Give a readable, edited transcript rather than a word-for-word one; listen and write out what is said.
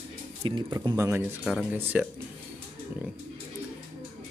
Ini perkembangannya sekarang guys ya.